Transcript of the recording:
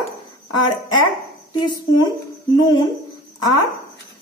আর 1 spoon নুন আর